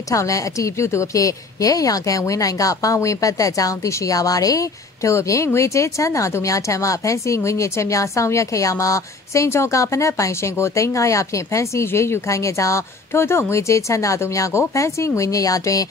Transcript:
ထောက်လှမ်းအတည်ပြုသူအဖြစ် ရဲအရာခံဝင်းနိုင်က ပါဝင်ပတ်သက်ကြောင်း သိရှိရပါသည်။ ထို့အပြင် ငွေကြေးချမ်းသာသူများထံမှ ဖမ်းဆီးငွေညှစ်ခြင်းများ ဆောင်ရွက်ခဲ့ရာမှာ စိန်ကျော်ကဖနက်ပိုင်ရှင်ကို 3500ဖြင့် ဖမ်းဆီးရွေးယူခိုင်းခဲ့ကြောင်း၊ ထို့သောငွေကြေးချမ်းသာသူများကို ဖမ်းဆီးငွေညှစ်ရာတွင်